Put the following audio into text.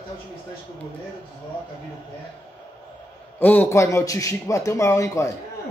Até o último instante do goleiro, desloca, vira o pé. Ô, Coi, mas o tio Chico bateu mal, hein, Coi?